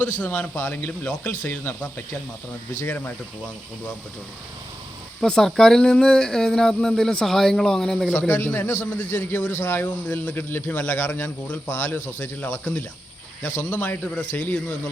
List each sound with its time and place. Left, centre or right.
0.0 s a man's voice: left
0.5 s a man's voice: left
5.2 s speech: centre
8.6 s a man's voice: left
9.0 s a man's voice: left
13.4 s a man's voice: centre